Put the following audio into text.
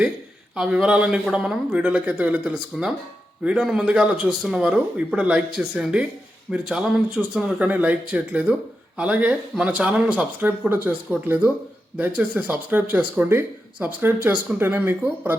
ఆ వివరాలన్నీ కూడా మనం వీడియోలోకి అయితే వెళ్ళి తెలుసుకుందాం. వీడియోను ముందుగా చూస్తున్న వారు ఇప్పుడే లైక్ చేసేయండి. మీరు చాలామంది చూస్తున్నారు కానీ లైక్ చేయట్లేదు. అలాగే మన ఛానల్ను సబ్స్క్రైబ్ కూడా చేసుకోవట్లేదు. దయచేసి సబ్స్క్రైబ్ చేసుకోండి. సబ్స్క్రైబ్ చేసుకుంటేనే మీకు ప్రతి